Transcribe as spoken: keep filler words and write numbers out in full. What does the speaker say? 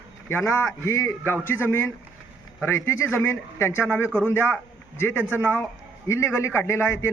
यांना ही गावची जमीन, रयतेची जमीन त्यांच्या नावे करून द्या. जे त्यांचं नाव इलिगली काढलेलं आहे ते.